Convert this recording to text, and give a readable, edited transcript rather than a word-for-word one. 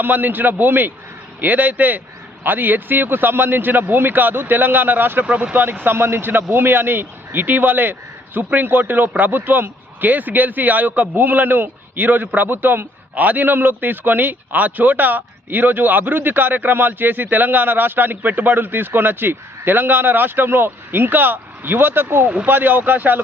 సంబంధించిన భూమి ఏదైతే అది హెచ్సియుకు సంబంధించిన భూమి కాదు, తెలంగాణ రాష్ట్ర ప్రభుత్వానికి సంబంధించిన భూమి అని ఇటీవలే సుప్రీంకోర్టులో ప్రభుత్వం కేసు గెలిచి ఆ యొక్క భూములను ఈరోజు ప్రభుత్వం ఆధీనంలోకి తీసుకొని ఆ చోట ఈరోజు అభివృద్ధి కార్యక్రమాలు చేసి తెలంగాణ రాష్ట్రానికి పెట్టుబడులు తీసుకొని వచ్చి తెలంగాణ రాష్ట్రంలో ఇంకా యువతకు ఉపాధి అవకాశాలు.